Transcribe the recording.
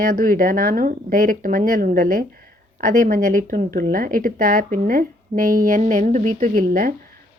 ಅದು ಇಡ ನಾನು ಡೈರೆಕ್ಟ್ ಮಂಜಲ್ ಉಂಡಲೆ ಅದೇ ಮಂಜಲ್ ಇಟ್ಟುಂಟುಲ್ಲ. ಇಟ್ಟು ಪಿನ್ನೆ ನೆಯ್ಯಿ ಎಣ್ಣೆ ಎಂದು ಬೀತುಗಿಲ್ಲ.